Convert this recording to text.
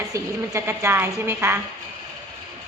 สีมันจะกระจายใช่ไหมคะ